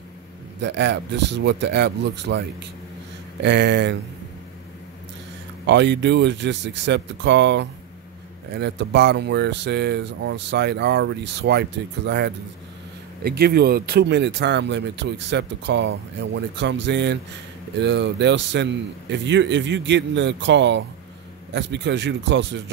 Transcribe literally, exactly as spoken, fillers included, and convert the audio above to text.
The app. This is what the app looks like. And all you do is just accept the call. And at the bottom where it says on site, I already swiped it 'cause I had to. It give you a two minute time limit to accept the call. And when it comes in, it'll, they'll send. If you if you get in the call, that's because you're the closest.